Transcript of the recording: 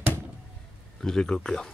Who's a good girl?